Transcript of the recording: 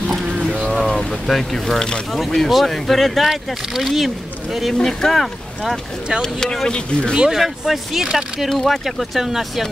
No, but thank you very much. What were you От saying to me? Передайте своїм керівникам, так. Tell your Боже впасі так керувати, як оце в нас.